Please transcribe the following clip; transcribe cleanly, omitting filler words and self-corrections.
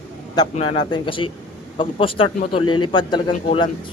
Tap na natin kasi pag post start mo to, lilipad talagang coolant.